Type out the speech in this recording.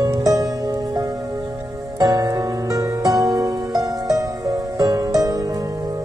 (no speech)